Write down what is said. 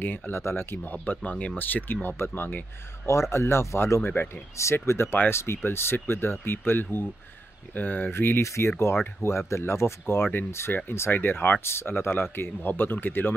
अल्लाह ताला की मोहब्बत मांगें, मस्जिद की मोहब्बत मांगें और अल्लाह वालों में बैठें। Sit with the pious people, sit with the people who really fear God, who have the love of God inside their hearts. अल्लाह ताला की मोहब्बत उनके दिलों में।